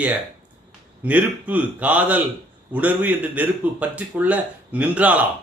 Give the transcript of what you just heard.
நெருப்பு, காதல் உணர்வு என்று நெருப்பு பற்றி கொள்ள நின்றாளாம்.